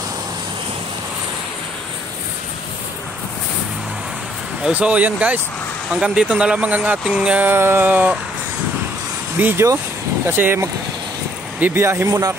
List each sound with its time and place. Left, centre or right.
4.7 s speech: centre
7.4 s speech: right
9.4 s speech: right